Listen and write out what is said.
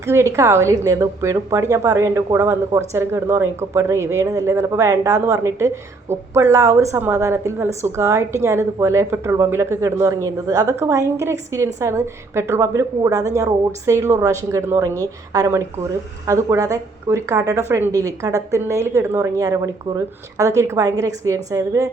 വേണ്ടി കാവലിരുന്നായിരുന്നു ഉപ്പയോട്. ഉപ്പാട് ഞാൻ പറയും എന്റെ കൂടെ വന്ന് കുറച്ച് നേരം കിടന്ന് ഉറങ്ങിക്കോ, ഉപ്പ ഡ്രൈവ് ചെയ്യണതല്ലേ എന്നപ്പോൾ വേണ്ടാന്ന് പറഞ്ഞിട്ട് ഉപ്പുള്ള ആ ഒരു സമാധാനത്തിൽ നല്ല സുഖമായിട്ട് ഞാനിതുപോലെ പെട്രോൾ പമ്പിലൊക്കെ കിടന്നുറങ്ങിയിരുന്നത്. അതൊക്കെ ഭയങ്കര എക്സ്പീരിയൻസാണ്. പെട്രോൾ പമ്പിൽ കൂടാതെ ഞാൻ റോഡ് സൈഡിൽ ഒരു പ്രാവശ്യം കിടന്നുറങ്ങി അരമണിക്കൂർ. അതുകൂടാതെ ഒരു കടയുടെ ഫ്രണ്ടിൽ കടത്തിണ്ണയിൽ കിടന്നുറങ്ങി അരമണിക്കൂർ. അതൊക്കെ എനിക്ക് ഭയങ്കര എക്സ്പീരിയൻസ് ആയത്. പിന്നെ.